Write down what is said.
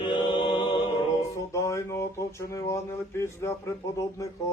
Росодайно то вчинив ангел піч для преподобних.